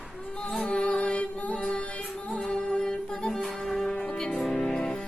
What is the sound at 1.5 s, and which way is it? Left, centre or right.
Music, centre.